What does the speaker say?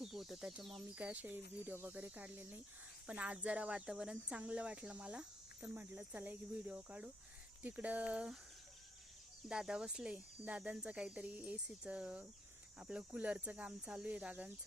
खूप होतं, त्याच्यामुळे मी काय असे व्हिडिओ वगैरे काढले नाही. पण आज जरा वातावरण चांगलं वाटलं मला, तर म्हटलं चला एक व्हिडिओ काढू. तिकडं दादा बसले, दादांचं काहीतरी एसीचं आपलं कूलरचं काम चालू आहे दादांचं.